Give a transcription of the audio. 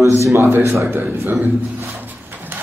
To see my face like that, you feel me?